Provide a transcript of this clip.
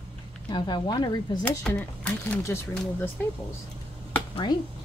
Now if I want to reposition it, I can just remove the staples, right?